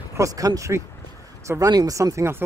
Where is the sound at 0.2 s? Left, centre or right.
Right.